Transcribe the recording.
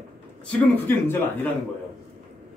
지금은 그게 문제가 아니라는 거예요.